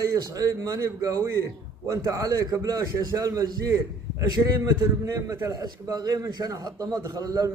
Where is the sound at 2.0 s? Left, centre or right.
Right.